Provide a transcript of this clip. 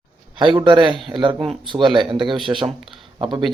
Hi കൂട്ടുകാരെ, എല്ലാവർക്കും സുഖമല്ലേ? എന്തൊക്കെ വിശേഷം? അപ്പോൾ.